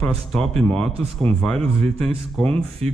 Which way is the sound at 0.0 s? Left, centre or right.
Centre.